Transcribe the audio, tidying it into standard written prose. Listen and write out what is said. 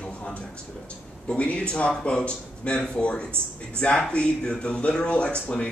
Context of it. But we need to talk about metaphor. It's exactly the literal explanation.